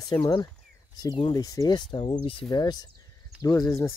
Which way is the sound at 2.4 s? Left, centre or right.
Left.